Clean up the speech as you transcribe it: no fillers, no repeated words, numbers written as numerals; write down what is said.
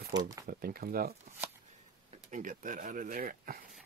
Before that thing comes out. And get that out of there.